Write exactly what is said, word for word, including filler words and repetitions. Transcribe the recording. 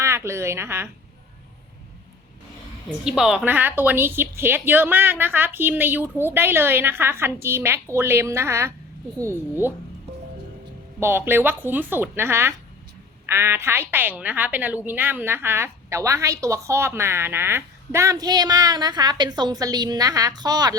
ากเลยนะคะ อย่างที่บอกนะคะ ตัวนี้คลิป test เยอะมากนะคะ พิมพ์ใน YouTube ได้เลยนะคะ คัน G Max Golem นะคะโอ้โห บอกเลยว่าคุ้มสุดนะคะ อ่าท้ายแต่งนะคะ เป็นอลูมิเนียมนะคะ แต่ว่าให้ตัวครอบมานะ ด้ามเท่มากนะคะ เป็นทรง slim นะคะ คอด